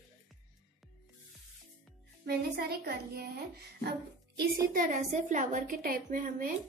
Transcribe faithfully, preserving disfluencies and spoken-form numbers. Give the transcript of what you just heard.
मैंने सारे कर लिए हैं। अब इसी तरह से फ्लावर के टाइप में हमें।